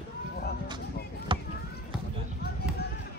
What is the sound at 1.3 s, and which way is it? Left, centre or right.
Basketball bounce, centre.